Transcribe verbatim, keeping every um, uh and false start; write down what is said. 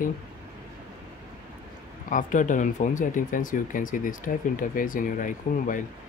After turn on phone setting friends, you can see this type interface in your iQOO mobile.